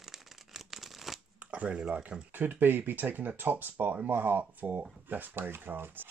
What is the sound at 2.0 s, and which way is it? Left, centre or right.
Speech, right.